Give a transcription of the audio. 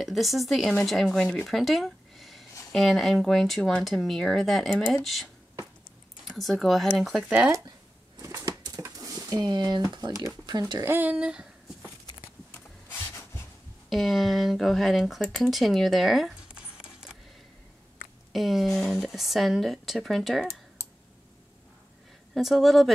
This is the image I'm going to be printing, and I'm going to want to mirror that image. So go ahead and click that and plug your printer in and go ahead and click continue there and send to printer. It's a little bit